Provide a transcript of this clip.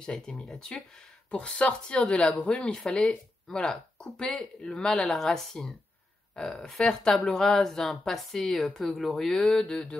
A été mis là-dessus. Pour sortir de la brume, il fallait, voilà, couper le mal à la racine, faire table rase d'un passé peu glorieux, de